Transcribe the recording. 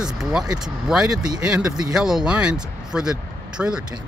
It's right at the end of the yellow lines for the trailer tent.